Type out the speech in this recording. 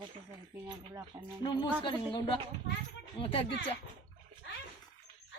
నువ్వు మూసుకొని ఇంక ఉండు. తగ్గించా.